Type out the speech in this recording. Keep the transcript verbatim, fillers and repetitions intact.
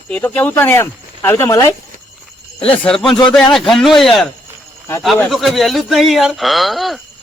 એ તો કેવું તને એમ આવી તો મલાઈ. એટલે સરપંચ હોય તો એના ઘરનો યાર, આપણે તો કઈ વેલ્યુ જ નહીં યાર.